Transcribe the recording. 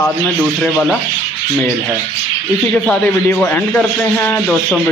बाद में दूसरे वाला मेल है। इसी के साथ ही वीडियो को एंड करते हैं दोस्तों।